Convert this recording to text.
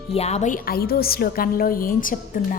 55వ శ్లోకంలో ఏం చెప్తున్నారు?